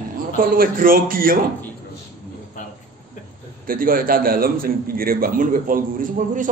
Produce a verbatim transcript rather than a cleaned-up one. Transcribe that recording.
Kok luwih grogi ya. Dadi koyo cah dalem sing pinggire Mbah Mun mek Polguri, sing Polguri.